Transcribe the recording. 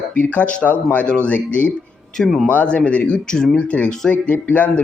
Birkaç dal maydanoz ekleyip tüm malzemeleri 300 ml su ekleyip blender.